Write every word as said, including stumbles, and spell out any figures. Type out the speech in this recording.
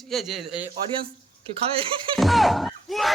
এই যে অডিয়েন্স কেউ খাবে?